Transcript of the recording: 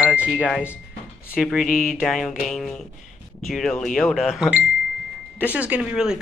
Out to you guys, Super D, Daniel Gaming, Judah Leota. This is gonna be really